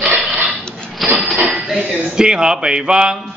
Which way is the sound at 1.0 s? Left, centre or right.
Centre.